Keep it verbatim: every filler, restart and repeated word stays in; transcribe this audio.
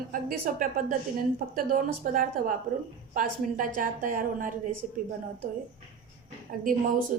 अगदी सोप्या पद्धतीने फक्त दोनच पदार्थ वापरून पाच मिनिटाच्या आत तयार होणारी रेसिपी बनवतोय. अगदी मऊसूद.